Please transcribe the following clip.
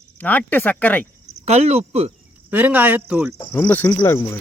நாட்டு சர்க்கரை, கல் உப்பு, பெருங்காயத்தூள். ரொம்ப சிம்பிளாக இருக்கும் போல.